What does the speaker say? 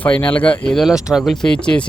Final గా ఏదోలా struggle face చేసి.